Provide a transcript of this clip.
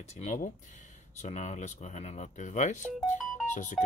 T-Mobile. So now let's go ahead and unlock the device. So as you can